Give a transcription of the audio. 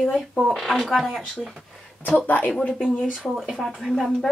But I'm glad I actually took that. It would have been useful if I'd remembered.